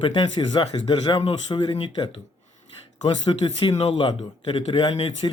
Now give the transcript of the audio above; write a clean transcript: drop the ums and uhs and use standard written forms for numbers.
Компетенції захист державного суверенітету, конституційного ладу, територіальної цілісності.